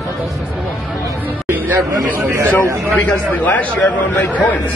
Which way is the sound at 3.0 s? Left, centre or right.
Left.